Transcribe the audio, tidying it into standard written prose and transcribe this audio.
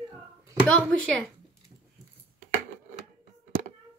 Yok bir şey.